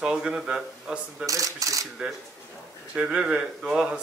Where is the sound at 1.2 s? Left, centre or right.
Right.